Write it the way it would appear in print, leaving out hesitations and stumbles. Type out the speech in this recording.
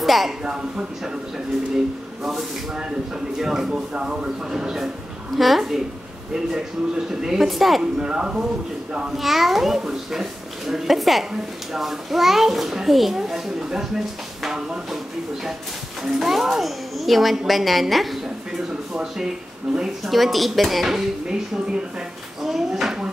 That? Down 27% year to date. Robinsons Land and San Miguel are both down over 20% year to date. Index losers today What's that? Include Meralco, which is down 4%. Energy What's that? Down What? Hey. SM Investments down 1.3%. And You want banana? Traders on the floor say the late You want to eat banana? May still be an effect of the disappointing.